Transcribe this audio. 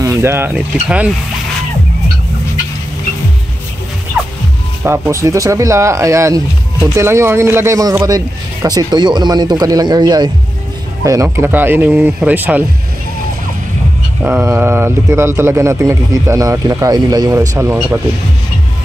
Diyan, itihan. Tapos dito sa kabila, ayan, kunti lang yung aking nilagay mga kapatid kasi tuyo naman itong kanilang area eh. Ayan oh, kinakain yung rice hull. Literal talaga natin nakikita na kinakain nila yung rice hull mga kapatid.